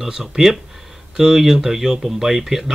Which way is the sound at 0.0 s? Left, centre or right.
Centre.